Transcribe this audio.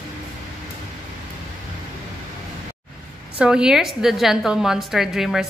So here's the Gentle Monster Dreamers.